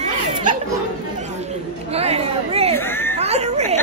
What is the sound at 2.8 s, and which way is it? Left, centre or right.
Speech, centre.